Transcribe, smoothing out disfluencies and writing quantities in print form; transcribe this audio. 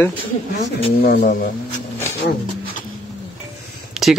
না না না। ঠিক।